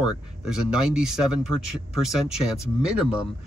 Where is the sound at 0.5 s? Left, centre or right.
Centre.